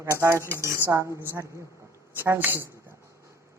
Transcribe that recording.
बघा डाळ शिजली, चांगली झाली हो का, छान शिजली डाळ.